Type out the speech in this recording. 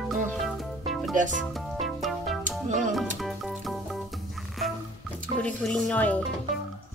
Pedas. Gurih-gurih nyoy.